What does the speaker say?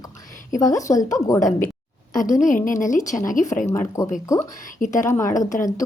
ಇವಾಗ ಸ್ವಲ್ಪ ಗೋಡಂಬಿ, ಅದನ್ನು ಎಣ್ಣೆಯಲ್ಲಿ ಚೆನ್ನಾಗಿ ಫ್ರೈ ಮಾಡ್ಕೋಬೇಕು. ಈ ಥರ ಮಾಡೋದ್ರಂತೂ.